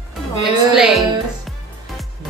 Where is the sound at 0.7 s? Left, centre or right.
Centre.